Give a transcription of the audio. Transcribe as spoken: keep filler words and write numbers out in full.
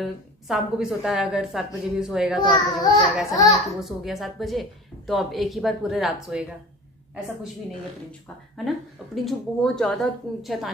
शाम को भी सोता है, अगर सात बजे भी सोएगा तो आठ बजे उठ जाएगा। ऐसा नहीं है कि वो सो गया सात बजे तो अब एक ही बार पूरे रात सोएगा, ऐसा कुछ भी नहीं है प्रिंचू का, है ना। प्रिंचू बहुत ज़्यादा शैतान।